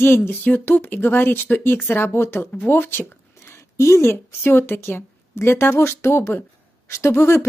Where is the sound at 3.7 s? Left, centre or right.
Left.